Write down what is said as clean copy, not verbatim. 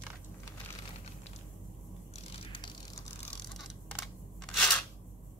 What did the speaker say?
(no speech)